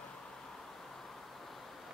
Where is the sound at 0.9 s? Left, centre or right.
Centre.